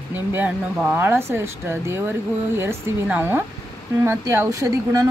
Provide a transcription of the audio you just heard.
ನಿಂಬೆಹಣ್ಣು ಭಾಳ ಶ್ರೇಷ್ಠ, ದೇವರಿಗೂ ಏರಿಸ್ತೀವಿ ನಾವು. ಮತ್ತು ಔಷಧಿ ಗುಣನೂ.